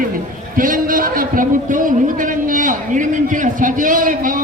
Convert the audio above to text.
తెలంగాణ ప్రభుత్వం నూతనంగా నిర్మించిన సచివాలయ భవనం.